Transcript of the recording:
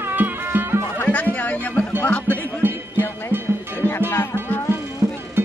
Họ đắt giờ học đi.